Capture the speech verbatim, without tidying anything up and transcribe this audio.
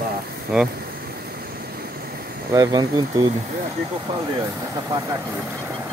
Ó. Levando com tudo. Vem aqui que eu falei, ó, essa parte aqui.